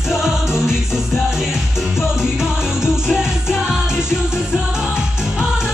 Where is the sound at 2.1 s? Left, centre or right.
Centre.